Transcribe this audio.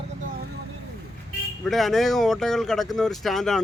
ഇവിടെ അനേകം ഓട്ടോകൾ കിടക്കുന്ന ഒരു സ്റ്റാൻഡാണ്.